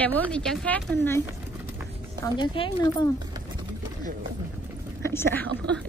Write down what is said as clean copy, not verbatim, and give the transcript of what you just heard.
Muốn đi chợ khác anh này. Còn chợ khác nữa phải không? Hay sao?